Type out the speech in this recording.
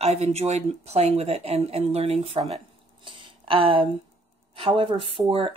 I've enjoyed playing with it and learning from it. However, for